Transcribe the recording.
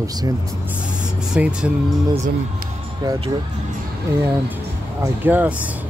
Satanism graduate, and I guess.